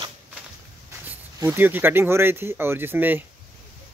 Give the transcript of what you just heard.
पूतियों की कटिंग हो रही थी और जिसमें।